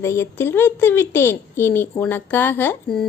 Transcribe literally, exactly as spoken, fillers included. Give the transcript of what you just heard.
இதயத்தில் வைத்து விட்டேன். இனி உனக்காக.